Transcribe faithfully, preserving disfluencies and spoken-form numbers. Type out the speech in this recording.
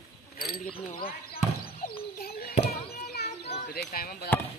Point कितने होगा? Break time हम बताओ।